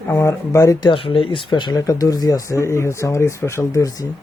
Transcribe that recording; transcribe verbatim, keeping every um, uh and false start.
আমার বাড়িতে আসলে স্পেশাল একটা দর্জি আছে, এই হচ্ছে আমার স্পেশাল দর্জি।